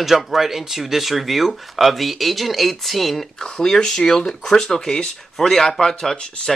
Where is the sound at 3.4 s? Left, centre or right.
Centre.